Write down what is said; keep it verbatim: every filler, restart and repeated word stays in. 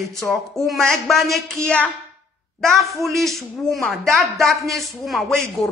Talk. Uma Egbanekia, that foolish woman, that darkness woman where you go.